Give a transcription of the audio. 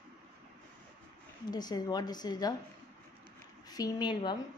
This is the female one.